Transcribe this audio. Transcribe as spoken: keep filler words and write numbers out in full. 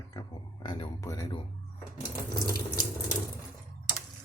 ครับผมอ่าเดี๋ยวผมเปิดให้ดู